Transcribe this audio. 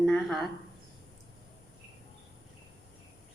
นะคะ